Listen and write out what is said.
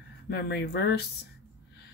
Memory verse.